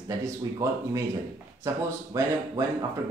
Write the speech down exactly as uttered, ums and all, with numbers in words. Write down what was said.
That is we call imagery. Suppose when, when after